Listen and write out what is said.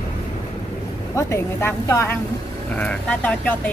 Có tiền người ta cũng cho ăn. À. Ta cho tiền.